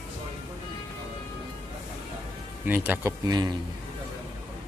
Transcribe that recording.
Nih cakep nih.